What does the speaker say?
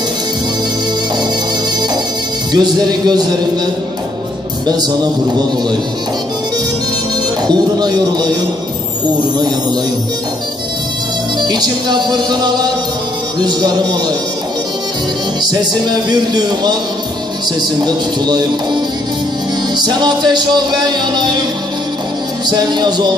Gözlerin gözlerimden, ben sana kurban olayım. Uğruna yorulayım, uğruna yanılayım. İçimde fırtınalar, rüzgarım olayım. Sesime bir düğüm at, sesinde tutulayım. Sen ateş ol ben yanayım, sen yaz ol.